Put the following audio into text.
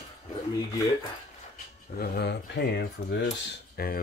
Let me get a pan for this, and